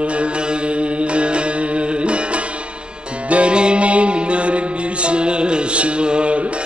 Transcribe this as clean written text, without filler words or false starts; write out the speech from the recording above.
Derin inler bir sesi var.